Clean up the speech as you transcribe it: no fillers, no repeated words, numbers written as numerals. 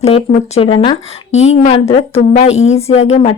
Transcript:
Plate ಮುಚ್ಚಿಡೋಣ. ಈಗ ಮಾಡಿದ್ರೆ ತುಂಬ ಈಸಿಯಾಗಿ.